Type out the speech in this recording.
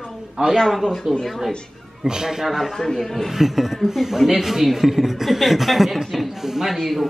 Oh, y'all don't go to school this week. I got y'all out of school this week. But next Tuesday. Next Tuesday, because Monday you go.